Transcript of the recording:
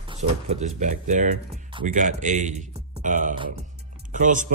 So I'll put this back there. We got a Curlsponge.